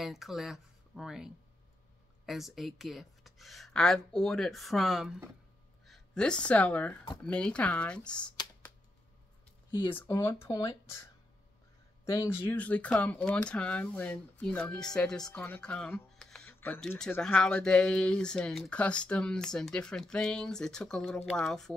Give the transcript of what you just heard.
Clef ring as a gift. I've ordered from this seller many times. He is on point. Things usually come on time when, you know, he said it's going to come. But due to the holidays and customs and different things, it took a little while for